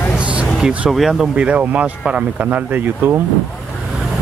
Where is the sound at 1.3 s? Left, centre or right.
Right.